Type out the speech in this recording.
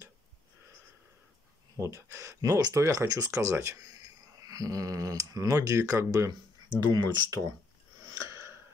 Вот. Но что я хочу сказать. Многие как бы думают, что